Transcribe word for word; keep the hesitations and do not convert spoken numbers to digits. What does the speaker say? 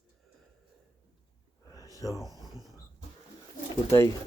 So, tutaj.